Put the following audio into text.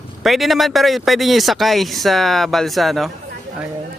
Pwede naman, pero pwede niyo isakay sa balsa, no? Ayan.